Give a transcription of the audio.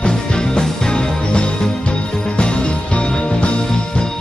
(no speech)